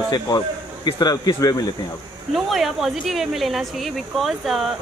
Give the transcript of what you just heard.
उसे किस तरह, किस वे में लेते हैं आप? नो, या पॉजिटिव वे में लेना चाहिए, because.